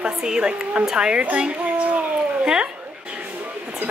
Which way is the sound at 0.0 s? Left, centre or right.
Centre.